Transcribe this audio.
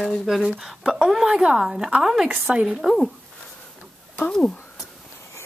But oh my god, I'm excited. Oh. Oh.